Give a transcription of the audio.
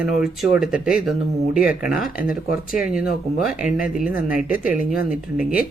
അങ്ങനെ ഒഴിച്ചു കൊടുത്തിട്ട് ഇതൊന്ന് മൂടി വെക്കണം. എന്നിട്ട് കുറച്ച് കഴിഞ്ഞ് നോക്കുമ്പോൾ എണ്ണ ഇതിൽ നന്നായിട്ട് തെളിഞ്ഞു വന്നിട്ടുണ്ടെങ്കിൽ